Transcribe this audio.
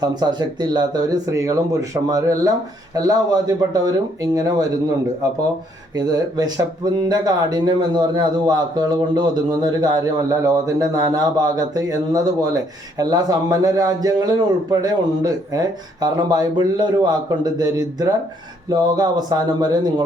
സംസാരശക്തി ഇല്ലാത്തവർ, സ്ത്രീകളും പുരുഷന്മാരും എല്ലാം എല്ലാ വിഭാഗത്തിൽപ്പെട്ടവരും ഇങ്ങനെ വരുന്നുണ്ട്. അപ്പോൾ ഇത് വിശപ്പിന്റെ കാഠിന്യം എന്ന് പറഞ്ഞാൽ അത് വാക്കുകൾ കൊണ്ട് ഒതുങ്ങുന്ന ഒരു കാര്യമല്ല. ലോകത്തിന്റെ നാനാഭാഗത്ത് എന്നതുപോലെ എല്ലാ സമ്പന്ന രാജ്യങ്ങളിൽ ഉൾപ്പെടെ ഉണ്ട്. കാരണം ബൈബിളിലൊരു വാക്കുണ്ട്, ദരിദ്രർ ലോക അവസാനം വരെ.